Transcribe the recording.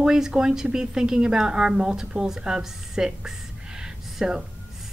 Always going to be thinking about our multiples of 6. So